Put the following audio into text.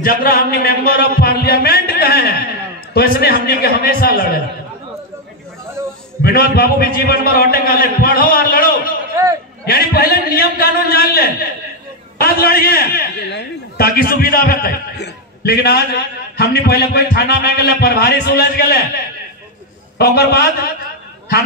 जकरा हमनी member of parliament कहे हैं, तो इसने हमनी के हमेशा लड़े। विनोद बाबू भी जीवन भर होटे कहले पढ़ो और लड़ो, यानी पहले नियम कानून जान ले, बाद लड़िए ताकि सुविधा भेटै। लेकिन आज हमनी पहले कोई थाना में गेले, प्रभारी से उलझ गेले, ओकर बाद।